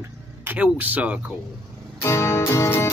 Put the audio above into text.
Kill Circle.